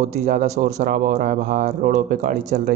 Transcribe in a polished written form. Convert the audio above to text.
बहुत ही ज़्यादा शोर शराबा हो रहा है बाहर, रोडों पे गाड़ी चल रही।